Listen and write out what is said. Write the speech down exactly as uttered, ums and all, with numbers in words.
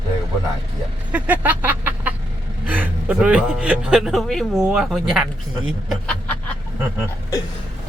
แต่ก็บ่น่าเกลียด มันไม่มันไม่หมูอ่ะมันยานผี